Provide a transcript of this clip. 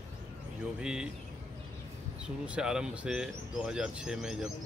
जो भी शुरू से आरंभ से 2006 में जब।